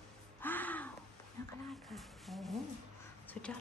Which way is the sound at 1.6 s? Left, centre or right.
Centre.